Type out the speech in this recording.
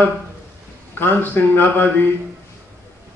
Kahn Singh Nabha the.